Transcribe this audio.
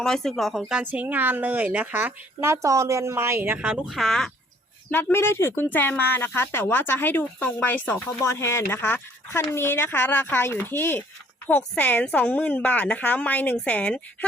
รอยสึกหรอของการใช้งานเลยนะคะ หน้าจอเรือนไมล์นะคะ ลูกค้า นัดไม่ได้ถือกุญแจมานะคะ แต่ว่าจะให้ดูตรงใบสคบแทนนะคะ คันนี้นะคะราคาอยู่ที่ 620,000 บาทนะคะ ไมล์1